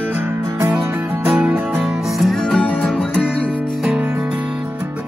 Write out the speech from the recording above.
Still I am weak, but